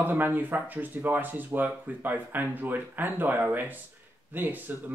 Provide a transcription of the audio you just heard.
Other manufacturers' devices work with both Android and iOS. This at the